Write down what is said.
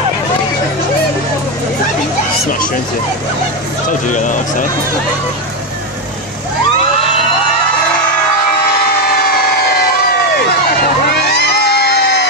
Smash her into you. Told you to get that offside.